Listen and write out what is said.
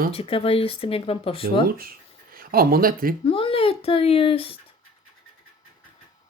Ciekawa jestem, jak wam poszło. Klucz. O, monety. Moneta jest.